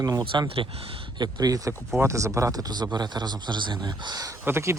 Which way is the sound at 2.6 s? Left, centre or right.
Right.